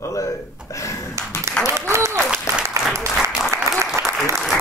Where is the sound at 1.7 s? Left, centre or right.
Right.